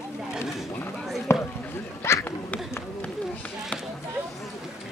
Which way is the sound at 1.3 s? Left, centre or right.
Left.